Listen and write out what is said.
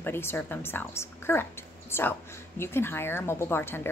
Serve themselves. Correct. So you can hire a mobile bartender.